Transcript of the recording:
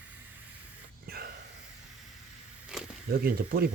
여기 이제 뿌리.